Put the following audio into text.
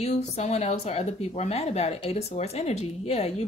You, someone else, or other people are mad about it. Eight of Swords energy. Yeah, you.